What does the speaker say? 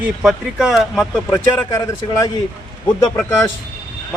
ಪತ್ರಿಕಾ ಮತ್ತು ಪ್ರಚಾರ ಕಾರ್ಯದರ್ಶಿಗಳಾಗಿ ಬುದ್ಧ ಪ್ರಕಾಶ್.